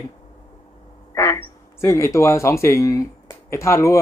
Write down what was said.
ค่ะ ซึ่งไอตัวสองสิ่งไอธาตุรู้